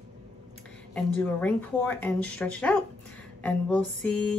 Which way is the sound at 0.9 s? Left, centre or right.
Centre.